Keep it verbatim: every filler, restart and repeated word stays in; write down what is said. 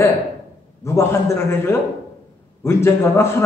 누가 환대를 해줘요? 언젠가는 하나.